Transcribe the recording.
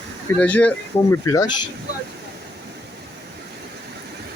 Plajı kum bir plaj.